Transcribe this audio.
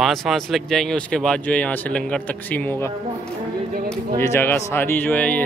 बांस वांस लग जाएंगे, उसके बाद जो है यहाँ से लंगर तकसीम होगा। ये जगह सारी जो है ये।